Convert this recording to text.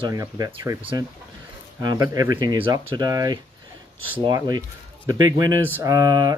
Only up about 3%. But everything is up today, slightly. The big winners are